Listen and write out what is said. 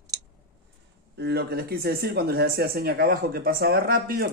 Lo que les quise decir cuando les hacía seña acá abajo que pasaba rápido.